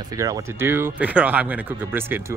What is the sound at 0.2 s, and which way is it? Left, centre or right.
Speech, centre.